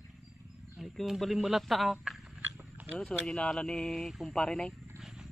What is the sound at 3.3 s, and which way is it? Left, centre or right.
Speech, centre.